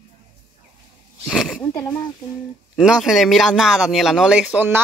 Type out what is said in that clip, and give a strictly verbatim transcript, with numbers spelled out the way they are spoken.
Úntelo más. No se le mira nada, Daniela, no le hizo nada.